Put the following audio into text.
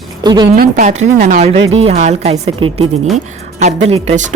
ಈಗ ಇನ್ನೊಂದು ಪಾತ್ರೆಲಿ ನಾನು ಆಲ್ರೆಡಿ ಹಾಲು ಕಾಯ್ಸೋಕ್ಕೆ ಇಟ್ಟಿದ್ದೀನಿ, ಅರ್ಧ ಲೀಟ್ರಷ್ಟು.